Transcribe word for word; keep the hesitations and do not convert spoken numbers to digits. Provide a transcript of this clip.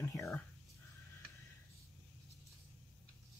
Here.